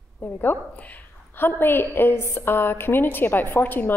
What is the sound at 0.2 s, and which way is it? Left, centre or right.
A woman's voice, left.